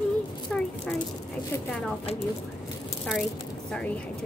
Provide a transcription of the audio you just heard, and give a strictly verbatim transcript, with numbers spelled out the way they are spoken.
Sorry, sorry. I took that off of you. Sorry, sorry. I took